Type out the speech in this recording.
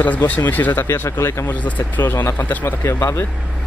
Coraz głośniej myśli, że ta pierwsza kolejka może zostać przełożona. Pan też ma takie obawy?